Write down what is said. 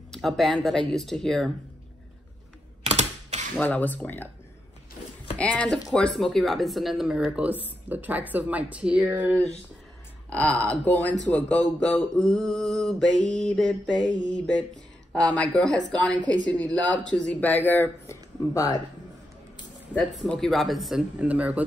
A band that I used to hear while I was growing up. And of course, Smokey Robinson and the Miracles, The Tracks of My Tears, Going to a Go-Go, ooh, baby, baby. My Girl Has Gone, In Case You Need Love, Choosy Beggar, but that's Smokey Robinson and the Miracles.